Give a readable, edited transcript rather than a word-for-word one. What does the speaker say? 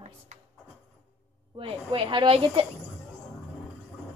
Wait, wait, how do I get to...